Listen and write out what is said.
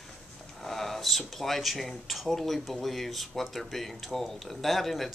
Supply chain totally believes what they're being told, and that in